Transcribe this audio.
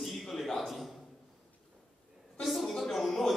Collegati. A questo punto abbiamo un nuovo